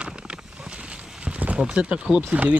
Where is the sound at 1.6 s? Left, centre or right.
Centre.